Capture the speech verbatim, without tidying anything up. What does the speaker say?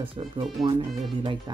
That's a good one. I really like that.